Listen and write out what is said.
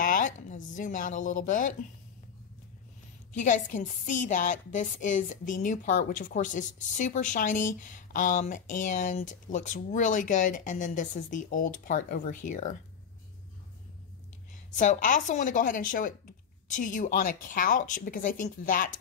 I'm gonna zoom out a little bit. If you guys can see that, this is the new part, which of course is super shiny and looks really good. And then this is the old part over here. So I also want to go ahead and show it to you on a couch because I think that